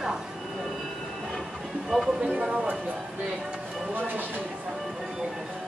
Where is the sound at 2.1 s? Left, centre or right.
Centre.